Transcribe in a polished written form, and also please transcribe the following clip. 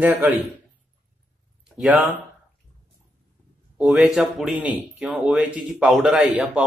संध्याकाळी या ओव्याच्या पुडीने किंवा ओव्याची जी पावडर आहे या.